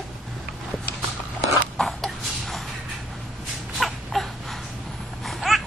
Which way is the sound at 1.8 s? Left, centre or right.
Centre.